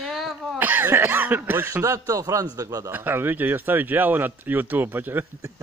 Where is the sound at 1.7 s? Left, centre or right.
Right.